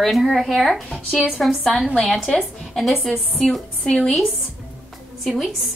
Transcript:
In her hair. She is from Sunlantis, and this is Celise.